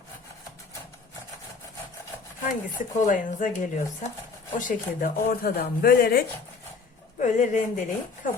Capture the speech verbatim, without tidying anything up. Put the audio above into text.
Hangisi kolayınıza geliyorsa o şekilde ortadan bölerek böyle rendeleyin.